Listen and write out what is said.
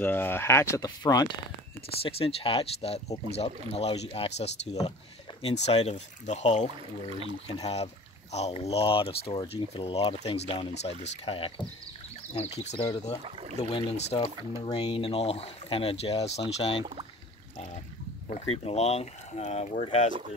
The hatch at the front, it's a 6-inch hatch that opens up and allows you access to the inside of the hull where you can have a lot of storage. You can fit a lot of things down inside this kayak, and it keeps it out of the wind and stuff and the rain and all kind of jazz, sunshine. We're creeping along. Word has it